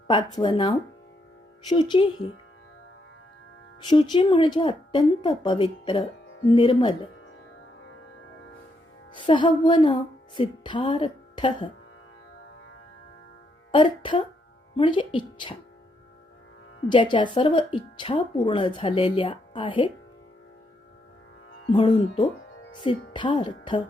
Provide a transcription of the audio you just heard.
पाचवं नाव शुचिः. शुची म्हणजे अत्यंत पवित्र, निर्मल. सहावं नाव सिद्धार्थ. अर्थ म्हणजे इच्छा, ज्याच्या सर्व इच्छा पूर्ण झालेल्या आहेत म्हणून तो सिद्धार्थ.